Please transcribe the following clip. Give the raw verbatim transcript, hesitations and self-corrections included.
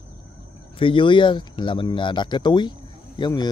Phía dưới á, là mình đặt cái túi giống như.